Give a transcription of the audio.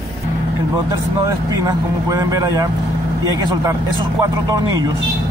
El bumper no despina, como pueden ver allá, y hay que soltar esos cuatro tornillos.